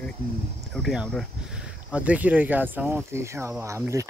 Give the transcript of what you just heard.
एउटै हाम्रो देखिरहेका छौँ। ती अब हामीले।